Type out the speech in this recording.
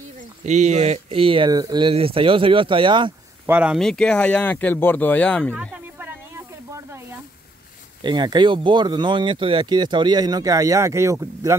Y el destellón se vio hasta allá. Para mí que es allá en aquel bordo de allá, mire. Ah, también para mí en aquel bordo de allá. En aquellos bordos, no en esto de aquí, de esta orilla, sino que allá, aquellos grandes.